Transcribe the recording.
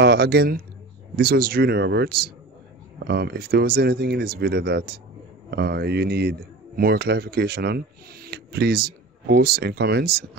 Again, this was Drewnie Roberts. If there was anything in this video that you need more clarification on, please post in comments.